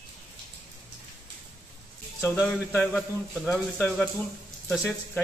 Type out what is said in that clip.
14व्या वित्त आयोगातून, 15व्या वित्त आयोगातून तसेच काही.